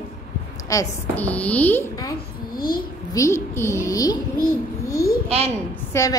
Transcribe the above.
S E S E V E V E N 7.